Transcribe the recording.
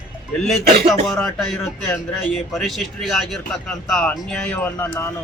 ಎಲ್ಲಿ ತನಕ ಹೋರಾಟ ಇರುತ್ತೆ ಅಂದರೆ, ಈ ಪರಿಶಿಷ್ಟರಿಗಾಗಿರ್ತಕ್ಕಂಥ ಅನ್ಯಾಯವನ್ನು ನಾನು.